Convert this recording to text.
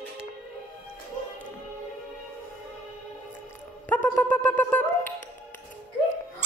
Pop, pop, pop, pop, pop, pop, pop.